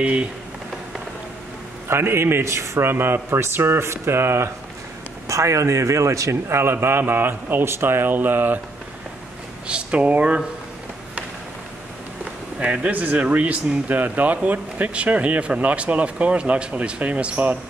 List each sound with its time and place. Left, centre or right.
0.0 s speech: centre
1.9 s a man's voice: right
2.9 s a man's voice: right
5.3 s speech: right
6.6 s speech: right
9.7 s speech: centre
12.5 s speech: centre